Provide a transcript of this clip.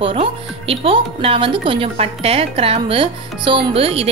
போகிறோம். இப்போது நான் வந்து கொஞ்சம் பட்டை, கிராம்பு, சோம்பு இது.